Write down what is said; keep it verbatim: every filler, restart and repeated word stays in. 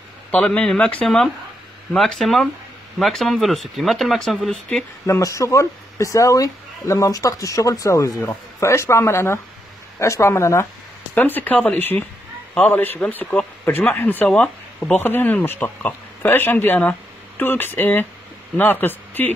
طلب مني maximum maximum maximum velocity. متى ال maximum velocity؟ لما الشغل بيساوي، لما مشتقة الشغل تساوي zero. فايش بعمل أنا؟ إيش بعمل أنا؟ بمسك هذا الإشي، هذا الإشي بمسكه، بجمعهن سوا وباخذهن المشتقة. فايش عندي أنا؟ تو إكس A ناقص T.